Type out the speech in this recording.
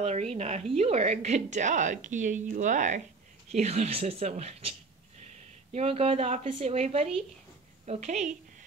Ballerina, you are a good dog. Yeah, you are. He loves it so much. You want to go the opposite way, buddy? Okay.